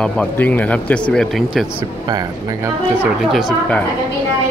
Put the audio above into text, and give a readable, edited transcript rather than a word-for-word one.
Boarding นะครับ 71ถึง78 นะครับ 71ถึง78